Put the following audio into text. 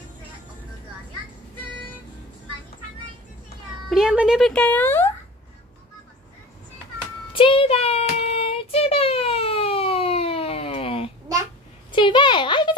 우리 한번 해볼까요? 출발! 출발! 네. 출발! 아이고.